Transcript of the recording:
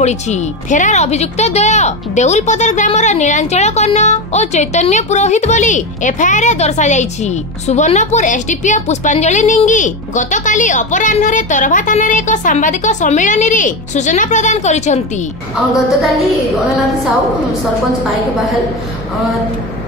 ପଡ଼ିଛି। ଫେରାର ଅଭିଯୁକ୍ତ ଦ୍ୱୟ ଦେଉଲପଦର ଗ୍ରାମର ନୀଳାଞ୍ଚଳ କର୍ଣ୍ଣ ଓ ଚୈତନ୍ୟ ପୁରୋହିତ ବୋଲି ଏଫଆଇଆରରେ ଦର୍ଶାଯାଇଛି। ସୁବର୍ଣ୍ଣପୁର ଏସଡିପିଓ ପୁଷ୍ପାଞ୍ଜଳି ନିଙ୍ଗି ଗତକାଲି ଅପରାହ୍ନରେ ତରଭା ଥାନାରେ ଏକ ସାମ୍ବାଦିକ ସମ୍ମିଳନୀରେ ସୂଚନା ପ୍ରଦାନ କରିଛନ୍ତି। ଗତକାଲି ଗଣନାଥ ସାହୁ, ସରପଞ୍ଚ ପାଇକବାହାଲ।